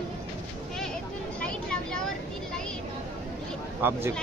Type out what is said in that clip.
हे येथून लाईट लावल्यावर ती लाईट ऑब्जेक्ट.